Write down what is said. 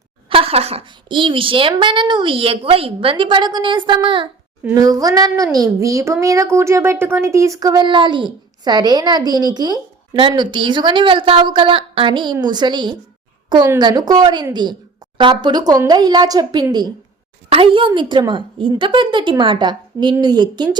హహహ, ఈ విషయం పైన నువ్వు ఎక్కువ ఇబ్బంది పడకునేస్తామా? నువ్వు నన్ను నీ వీపు మీద కూర్చోబెట్టుకుని తీసుకువెళ్ళాలి, సరేనా? దీనికి నన్ను తీసుకుని వెళ్తావు కదా అని ముసలి కొంగను కోరింది. అప్పుడు కొంగ ఇలా చెప్పింది, అయ్యో మిత్రమా, ఇంత పెద్దటి మాట, నిన్ను ఎక్కించు.